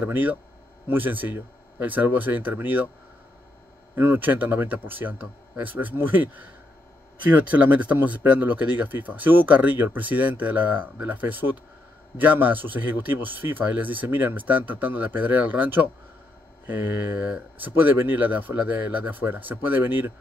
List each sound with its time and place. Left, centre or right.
0.0 s speech: right
3.9 s speech: right
7.4 s speech: centre